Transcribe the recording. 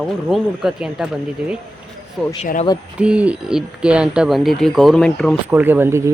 ನಾವು ರೂಮ್ ಹುಡ್ಕೋಕ್ಕೆ ಅಂತ ಬಂದಿದ್ದೀವಿ. ಸೊ ಶರಾವತಿ ಇದಕ್ಕೆ ಅಂತ ಬಂದಿದ್ವಿ, ಗೌರ್ಮೆಂಟ್ ರೂಮ್ಸ್ಗಳಿಗೆ ಬಂದಿದ್ದೀವಿ.